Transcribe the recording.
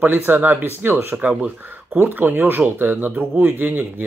Полиция, она объяснила, что как бы куртка у нее желтая, на другую денег нет.